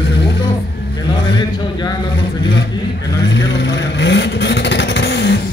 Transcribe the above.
Segundos. El lado derecho ya lo ha conseguido aquí, el lado izquierdo todavía no.